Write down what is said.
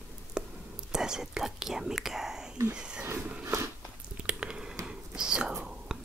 Does it look yummy, guys? So.